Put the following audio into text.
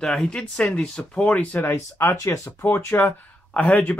He did send his support. He said, hey, Archie, I support you. I heard you.